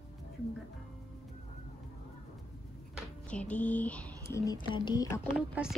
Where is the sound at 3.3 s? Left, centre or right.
Centre.